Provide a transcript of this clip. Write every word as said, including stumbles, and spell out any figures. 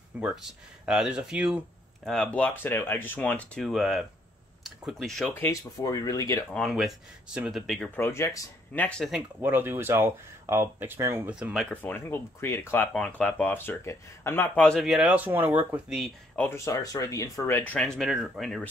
Works. Uh, there's a few uh, blocks that I, I just want to uh, quickly showcase before we really get on with some of the bigger projects. Next, I think what I'll do is I'll I'll experiment with the microphone. I think we'll create a clap on, clap off circuit. I'm not positive yet. I also want to work with the ultrasonic, sorry, the infrared transmitter and